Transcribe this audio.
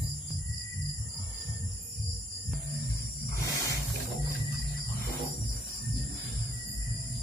(no speech)